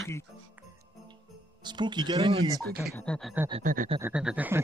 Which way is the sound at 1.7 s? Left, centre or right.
Centre.